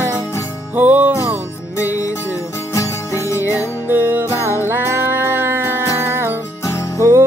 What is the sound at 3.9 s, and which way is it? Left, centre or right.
Music, right.